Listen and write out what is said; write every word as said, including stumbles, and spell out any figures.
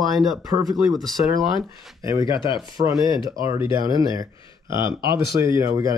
Lined up perfectly with the center line, and we got that front end already down in there. Um, obviously, you know, we got